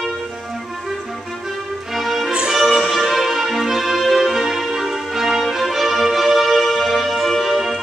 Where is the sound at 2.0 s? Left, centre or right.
Centre.